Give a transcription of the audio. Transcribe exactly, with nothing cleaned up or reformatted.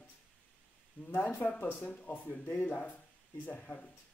ninety-five percent of your daily life is a habit.